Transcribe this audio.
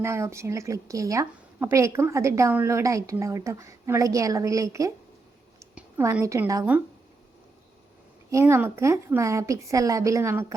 ഓപ്ഷനിൽ ക്ലിക്ക് ചെയ്യുക. അപ്പോഴേക്കും അത് ഡൗൺലോഡ് ആയിട്ടുണ്ടാവും കേട്ടോ. നമ്മളെ ഗാലറിയിലേക്ക് വന്നിട്ടുണ്ടാകും. ഇനി നമുക്ക് പിക്സൽ ലാബിൽ നമുക്ക്